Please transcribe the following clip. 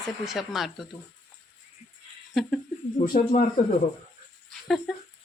असे पुशअप मारतो तू. पुशअप मारतो तो.